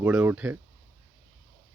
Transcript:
গড়ে ওঠে।